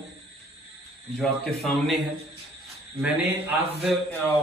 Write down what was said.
जो आपके सामने है। मैंने आज।